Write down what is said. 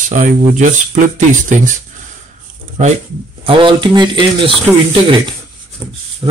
I would just split these things, right? Our ultimate aim is to integrate.